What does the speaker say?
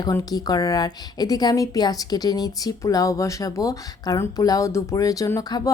এখন কি করার আর। এদিকে আমি পেঁয়াজ কেটে নিচ্ছি, পোলাও বসাবো, কারণ পোলাও দুপুরের জন্য খাবো।